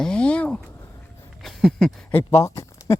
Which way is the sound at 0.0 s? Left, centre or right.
Centre.